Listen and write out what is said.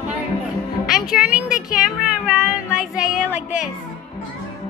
I'm turning the camera around Isaiah like this.